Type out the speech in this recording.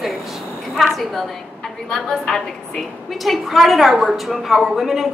Research, capacity building, and relentless advocacy. We take pride in our work to empower women and